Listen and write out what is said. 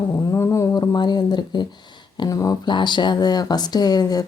ஒன்று ஒன்றும் ஒவ்வொரு மாதிரி வந்திருக்கு. என்னமோ ஃப்ளாஷு, அது ஃபஸ்ட்டு.